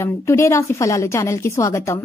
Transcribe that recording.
Today రాశి ఫలాలు channel కి స్వాగతం.